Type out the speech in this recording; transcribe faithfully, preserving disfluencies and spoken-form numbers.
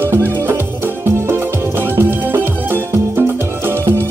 (no speech)